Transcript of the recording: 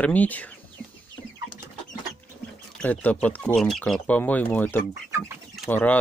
Кормить. Это подкормка, по-моему, это раз.